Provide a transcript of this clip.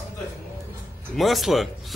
Масло?